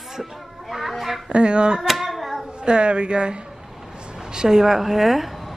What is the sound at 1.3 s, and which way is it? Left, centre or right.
Speech, right.